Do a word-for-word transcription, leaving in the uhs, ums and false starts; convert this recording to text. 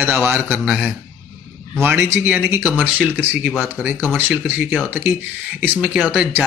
पैदावार करना है। वाणिज्यिक यानी कि कमर्शियल कृषि की बात करें, कमर्शियल कृषि क्या होता है कि इसमें क्या होता है।